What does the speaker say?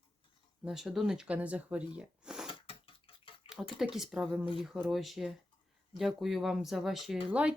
Наша донечка не захворіє. От такі справи, мої хороші. Дякую вам за ваші лайки.